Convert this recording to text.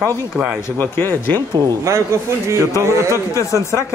Calvin Klein, chegou aqui, é Jean Paul. Mas eu confundi. Eu tô aqui pensando, será que